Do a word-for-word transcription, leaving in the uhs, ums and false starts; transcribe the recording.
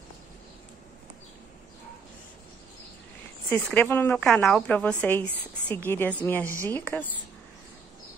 Se inscrevam no meu canal para vocês seguirem as minhas dicas.